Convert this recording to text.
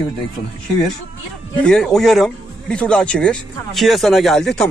Çevir direksiyonu. Çevir. Bir, o yarım. Bir tur daha çevir. Tamam. Kia sana geldi. Tamam.